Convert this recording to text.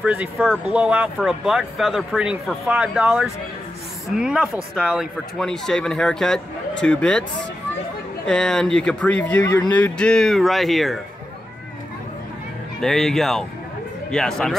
Frizzy fur blowout for $1, feather preening for $5, snuffle styling for 20, shave and haircut, 2 bits. And you can preview your new do right here. There you go. Yes, I'm